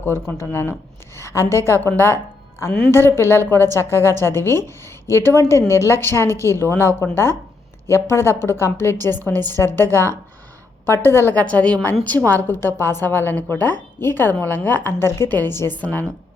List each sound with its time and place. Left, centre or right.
0.0 s a woman's voice: left
2.9 s a woman's voice: left
11.4 s a woman's voice: centre